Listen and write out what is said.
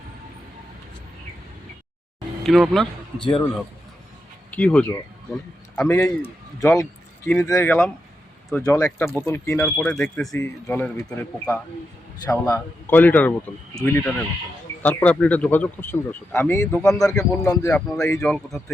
কি নাম আপনার? জিয়ারুল হক। কি হয়েছে বলেন? আমি এই জল কিনতে গেলাম, তো জল একটা বোতল কেনার পরে দেখতেছি জলের ভিতরে পোকা, শ্যাওলা। কয় লিটারের বোতল? 2 লিটারের বোতল। তারপরে আপনি এটা যোগাযোগ করছেন কারোর সাথে? আমি দোকানদারকে বললাম যে আপনারা এই জল কোথা থেকে